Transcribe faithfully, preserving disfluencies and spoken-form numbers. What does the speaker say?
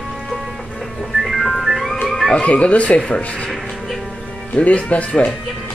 Okay, go this way first. Really is the best way.